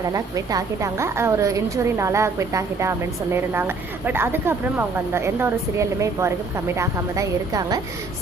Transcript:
Quit ஆகிட்டாங்க. ஒரு இன்ஜுரினால quit ஆகிட்டேன் அப்படின்னு சொல்லியிருந்தாங்க. பட் அதுக்கப்புறம் அவங்க அந்த எந்த ஒரு சீரியலுமே இப்போ வரைக்கும் கமிட் ஆகாமல் தான் இருக்காங்க.